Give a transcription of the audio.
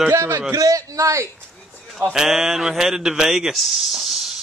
Have a great night. And we're headed to Vegas.